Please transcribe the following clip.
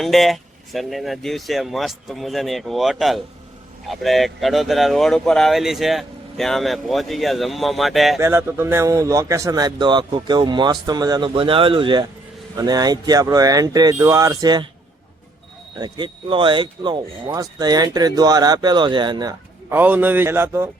સન્ડેના દિવસે મસ્ત મજાની એક હોટલ આપણે કડોદરા રોડ ઉપર આવેલી છે, ત્યાં અમે પહોંચી ગયા જમવા માટે. પહેલા તો તમને હું લોકેશન આપી દઉં આખું, કેવું મસ્ત મજાનું બનાવેલું છે. અને અહીંથી આપણો એન્ટ્રી દ્વાર છે અને કેટલો એટલો મસ્ત એન્ટ્રી દ્વાર આપેલો છે અને અવનવી. પહેલા તો.